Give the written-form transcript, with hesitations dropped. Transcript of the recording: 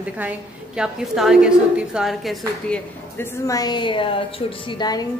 दिखाएं कि आपकी इफ्तार कैसे होती है, इफ्तार कैसे होती है। This is my छोटी सी डाइनिंग।